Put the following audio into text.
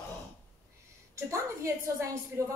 Czy pan wie, co zainspirowało